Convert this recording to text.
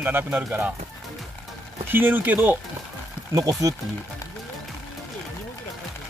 がなくなるから、ひねるけど残すっていう。